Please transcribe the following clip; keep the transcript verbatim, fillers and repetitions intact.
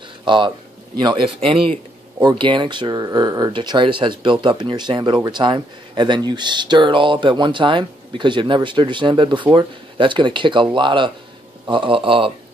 Uh, you know, if any organics or, or, or detritus has built up in your sandbed over time, and then you stir it all up at one time because you've never stirred your sandbed before, that's gonna kick a lot of uh, uh, uh,